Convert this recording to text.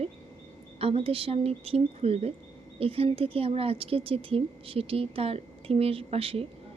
আমাদের সামনে থিম খুলবে। এখান থেকে আমরা আজকের যে থিম সেটি তার থিমের পাশে।